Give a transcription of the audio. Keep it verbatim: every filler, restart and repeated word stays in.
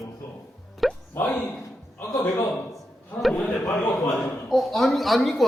없어. 마이 아까 내가 하나 원래 말 입고 왔잖아. 어, 아니, 안 입고.